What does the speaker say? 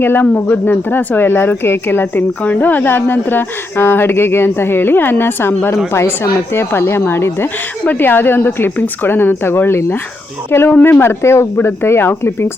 ಎಲ್ಲ ಮುಗಿದ ನಂತರ ಸೊ ಎಲ್ಲರೂ ಕೇಕೆಲ್ಲ ತಿನ್ಕೊಂಡು, ಅದಾದ ನಂತರ ಅಡುಗೆಗೆ ಅಂತ ಹೇಳಿ ಅನ್ನ, ಸಾಂಬಾರು, ಪಾಯಸ ಮತ್ತು ಪಲ್ಯ ಮಾಡಿದ್ದೆ. ಬಟ್ ಯಾವುದೇ ಒಂದು ಕ್ಲಿಪ್ಪಿಂಗ್ಸ್ ಕೂಡ ನಾನು ತಗೊಳ್ಳಿಲ್ಲ. ಕೆಲವೊಮ್ಮೆ ಮರ್ತೇ ಹೋಗ್ಬಿಡುತ್ತೆ ಯಾವ ಕ್ಲಿಪ್ಪಿಂಗ್ಸ್.